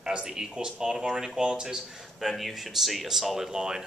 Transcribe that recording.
as the equals part of our inequalities, then you should see a solid line.